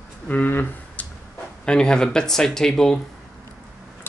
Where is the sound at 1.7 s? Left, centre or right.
Centre.